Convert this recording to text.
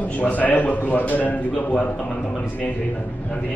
Buat saya, buat keluarga, dan juga buat teman-teman di sini yang jadi nantinya.